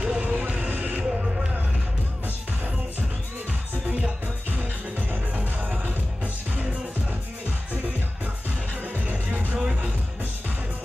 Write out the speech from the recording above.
You do it.